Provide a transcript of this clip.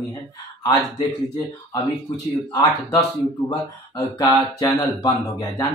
है। आज देख लीजिए, अभी कुछ 8-10 यूट्यूबर का चैनल बंद हो गया। जान।